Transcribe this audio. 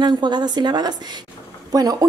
Enjuagadas y lavadas. Bueno,